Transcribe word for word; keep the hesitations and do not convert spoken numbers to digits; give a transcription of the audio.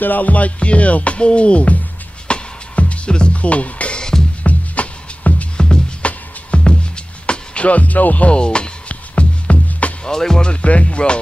That I like, yeah, move. Shit is cool. Trust no hoe. All they want is bankroll.